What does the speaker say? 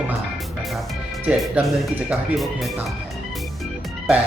ประมาณนะครับ 7. ดำเนินกิจกรรม Happy Workplace ตามแผน